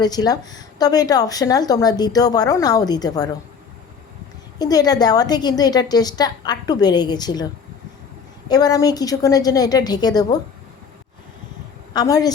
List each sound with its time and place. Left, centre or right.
0.0 s speech: centre
4.5 s speech: centre
11.9 s speech: centre